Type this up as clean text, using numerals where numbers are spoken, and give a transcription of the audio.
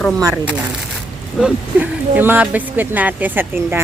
Marie lang. Yung mga biskwit natin sa tindahan.